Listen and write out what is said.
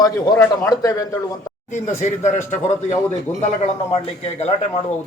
ಹೋರಾಟ ಮಾಡುತ್ತೇವೆ ಅಂತ ಹೇಳುವಂತ ರೀತಿಯಿಂದ ಸೇರಿದ್ದಾರೆ ಅಷ್ಟೇ ಹೊರತು ಯಾವುದೇ ಗೊಂದಲಗಳನ್ನು ಮಾಡಲಿಕ್ಕೆ, ಗಲಾಟೆ ಮಾಡುವ.